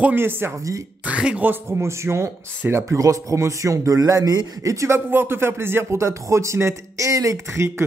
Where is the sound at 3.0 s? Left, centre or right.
Right.